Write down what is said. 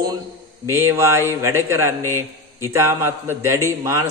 ඔවුන් මේවායේ වැඩ කරන්නේ ඉතාමත්ම දැඩි මානසික.